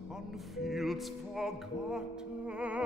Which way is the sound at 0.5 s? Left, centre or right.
Centre.